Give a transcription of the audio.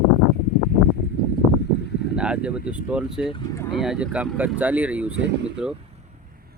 અને આ જે બધું સ્ટોલ છે, અહીંયા આજે કામકાજ ચાલી રહ્યું છે મિત્રો.